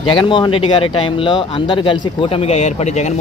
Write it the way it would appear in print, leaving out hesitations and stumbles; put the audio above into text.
జగన్మోహన్ రెడ్డి గారి టైంలో అందరూ కలిసి కూటమిగా ఏర్పడి జగన్మోహన్